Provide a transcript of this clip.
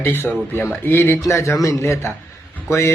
250 રૂપિયામાં. એ રીતના જમીન લેતા. કોઈ.